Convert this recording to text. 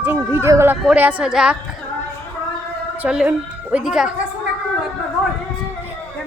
ভিডিওগুলো করে আসা যাক, চলুন ওইদিকে।